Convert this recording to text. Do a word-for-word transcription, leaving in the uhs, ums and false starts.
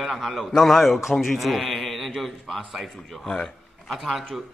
要让它漏，让它有空气住。哎，那就把它塞住就好了。啊，它就。